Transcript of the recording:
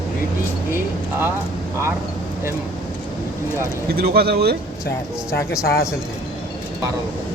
VTARM VTR. किती लोकांचा होय? चार, सहा के सहा असेल ते. 12 लोक.